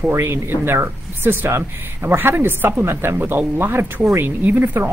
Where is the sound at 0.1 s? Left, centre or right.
Right.